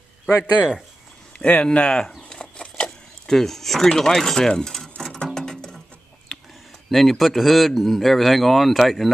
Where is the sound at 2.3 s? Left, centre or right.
Centre.